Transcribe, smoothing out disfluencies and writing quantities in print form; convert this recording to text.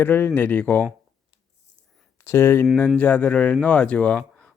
내리고 죄 있는 자들을 놓아주어.